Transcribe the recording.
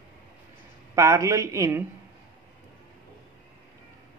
Parallel in.